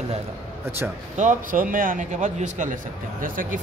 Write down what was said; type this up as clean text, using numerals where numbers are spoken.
जाएगा। अच्छा। तो आप शोरूम में आने के बाद यूज़ कर ले सकते हैं। जैसे कि।